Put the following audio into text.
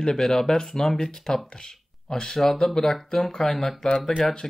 Ile beraber sunan bir kitaptır. Aşağıda bıraktığım kaynaklarda gerçekten.